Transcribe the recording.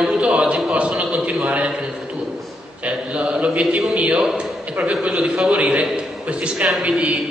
Avuto oggi possono continuare anche nel futuro. Cioè, l'obiettivo mio è proprio quello di favorire questi scambi di